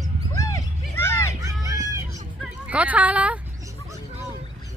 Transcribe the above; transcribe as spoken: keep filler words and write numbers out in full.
Go, Tyler.